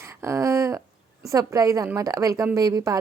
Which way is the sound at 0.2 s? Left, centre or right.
Right.